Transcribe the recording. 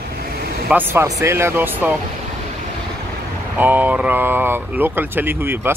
बस for sale है दोस्तों और लोकल चली हुई बस।